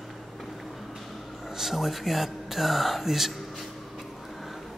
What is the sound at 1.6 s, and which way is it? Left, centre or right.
Speech, centre.